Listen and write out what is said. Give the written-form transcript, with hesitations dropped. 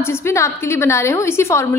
जिस भी नाप के लिए बना रहे हो इसी फॉर्मूले।